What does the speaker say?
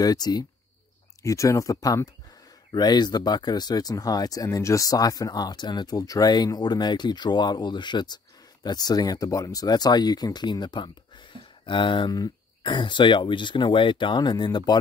Dirty, you turn off the pump, raise the bucket a certain height, and then just siphon out, and it will drain, automatically draw out all the shit that's sitting at the bottom. So that's how you can clean the pump. So yeah, we're just going to weigh it down, and then the bottom.